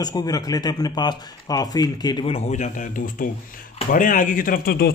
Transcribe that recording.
उसको भी रख लेते हैं अपने पास, काफ़ी इनक्रेडिबल हो जाता है दोस्तों। बढ़े आगे की तरफ तो दोस्तों।